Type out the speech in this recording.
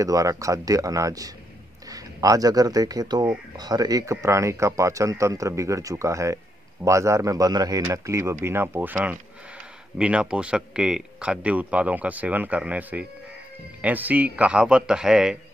द्वारा खाद्य अनाज। आज अगर देखें तो हर एक प्राणी का पाचन तंत्र बिगड़ चुका है। बाजार में बन रहे नकली व बिना पोषक के खाद्य उत्पादों का सेवन करने से। ऐसी कहावत है।